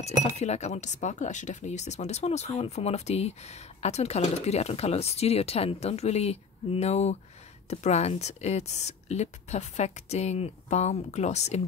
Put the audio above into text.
If I feel like I want to sparkle, I should definitely use this one. This one was from one of the advent calendars, beauty advent calendars, Studio 10. Don't really know the brand. It's Lip Perfecting Balm Gloss in